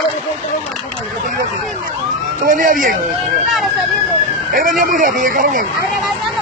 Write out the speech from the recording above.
¿Tú venías bien? Claro, saliendo. Él venía muy rápido el carro blanco.